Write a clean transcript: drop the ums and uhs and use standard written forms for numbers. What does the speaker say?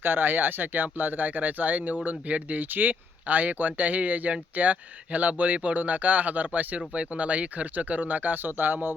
आहे. अशा कॅम्पला काय करायचं आहे, निवडून भेट द्यायची आहे. कोणत्याही एजंटच्या ह्याला बळी पडू नका. 1500 रुपये कुणालाही खर्च करू नका. स्वतः.